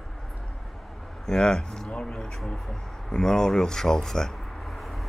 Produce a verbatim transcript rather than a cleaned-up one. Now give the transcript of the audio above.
Yeah. Memorial Trophy. Memorial Trophy.